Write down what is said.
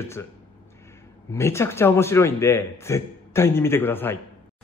めちゃくちゃ面白いんで、絶対に見てください。